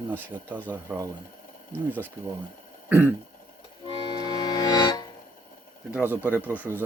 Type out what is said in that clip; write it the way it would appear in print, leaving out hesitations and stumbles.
На свята заграли. Ну і заспівали. Відразу перепрошую за